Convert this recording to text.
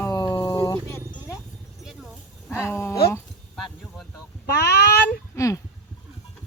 โอ้ 11 นี่แหละ 11 โมง อ๋อ ปั่นอยู่ฝนตก ปาน อืม